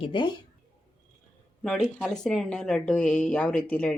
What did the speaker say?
ಇದೆ ನೋಡಿ, ಹಲಸಿನ ಹಣ್ಣು ಲಡ್ಡು ಯಾವ ರೀತಿ.